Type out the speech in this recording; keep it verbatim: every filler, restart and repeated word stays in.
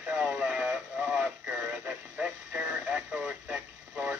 L, uh, Oscar, this Victor Echo six, Florida.